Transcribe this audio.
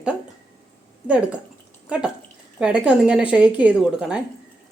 ഇതെടുക്കാം കേട്ടോ. അപ്പോൾ ഇടയ്ക്കൊന്നിങ്ങനെ ഷേക്ക് ചെയ്ത് കൊടുക്കണേ.